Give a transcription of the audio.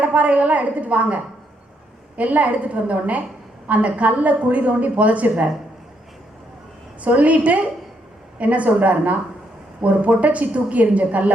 கடப்பாறைகளெல்லாம் எடுத்துட்டு வாங்க. எல்லாம் எடுத்துட்டு வந்த உடனே அந்த கல்லை குழி தோண்டி புதைச்சிடுறாரு. சொல்லிட்டு என்ன சொல்றாருன்னா, ஒரு பொட்டச்சி தூக்கி எறிஞ்ச கல்லை.